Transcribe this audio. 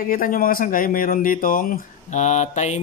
Makikita nyo mga sangkay, mayroon ditong time.